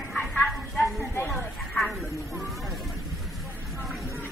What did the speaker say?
ถ่ายภาพตรงนี้ก็เชิญได้เลยนะคะ